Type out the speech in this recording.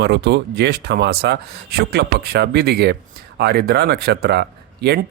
ಋತು, ಜ್ಯೇಷ್ಠ ಮಾಸ, ಶುಕ್ಲ ಪಕ್ಷ, ಬಿದಿಗೆ, ಆರಿದ್ರಾ ನಕ್ಷತ್ರ. 8.